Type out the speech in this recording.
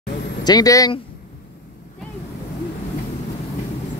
Cing ding.